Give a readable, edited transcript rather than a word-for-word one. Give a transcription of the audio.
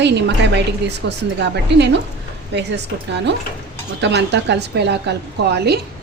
ఈ నిమ్మకాయ బయటికి తీసుకొస్తుంది కాబట్టి నేను వేసేసుకుంటున్నాను. మొత్తం అంతా కలిసిపోయేలా కలుపుకోవాలి.